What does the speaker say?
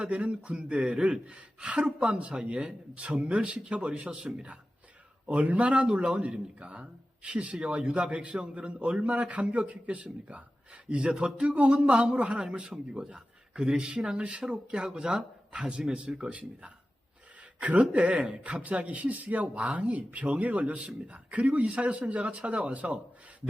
되는 군대를 하룻밤 사이에 전멸시켜 버리셨습니다. 얼마나 놀라운 일입니까? 히스기야와 유다 백성들은 얼마나 감격했겠습니까? 이제 더 뜨거운 마음으로 하나님을 섬기고자 그들의 신앙을 새롭게 하고자 다짐했을 것입니다. 그런데 갑자기 히스기야 왕이 병에 걸렸습니다. 그리고 이사야 선지자가 찾아와서